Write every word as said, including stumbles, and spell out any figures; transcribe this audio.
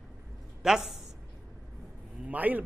दस माइल।